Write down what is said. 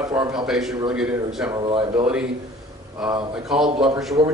Forearm palpation, really good interexaminer reliability. I called blood pressure. What were